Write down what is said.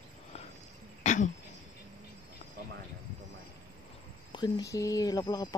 ประมาณนั้นประมาณ พื้นที่รอบๆ